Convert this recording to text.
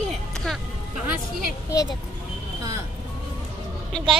हाँ। कहाँ से है? ये देखो। हाँ।